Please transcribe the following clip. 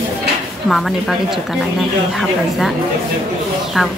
Mama ni bagwi juta naina hinwi haplaijak. Tabuk.